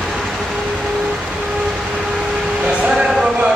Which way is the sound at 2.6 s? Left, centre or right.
Right.